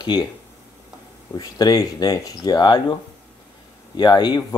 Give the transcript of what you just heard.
Aqui os 3 dentes de alho. E aí